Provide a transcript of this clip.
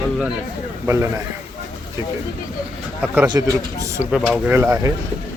बल्लन आहे. ठीक आहे. 1130 रुपये भाव गेलेला आहे.